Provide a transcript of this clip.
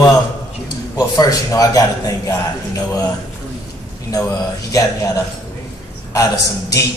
Well, first, you know, I gotta thank God. He got me out of some deep,